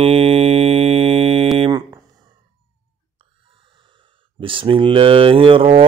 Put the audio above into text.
بسم الله.